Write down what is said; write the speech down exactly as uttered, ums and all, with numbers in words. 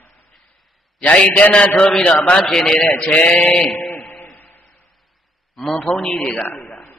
ယာယီတဲနန်းထိုးပြီးတော့အပန်းဖြေနေတဲ့အချိန် မွန်ဖုံးကြီးတွေက